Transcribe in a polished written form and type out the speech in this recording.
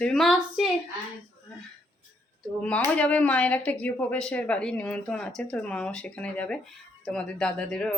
মা আসছে, তো মাও যাবে, মায়ের একটা গৃহপ্রবেশের বাড়ি নিমন্ত্রণ আছে, তো মাও সেখানে যাবে। তোমাদের দাদাদেরও।